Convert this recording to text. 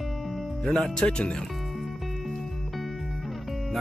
They're not touching them.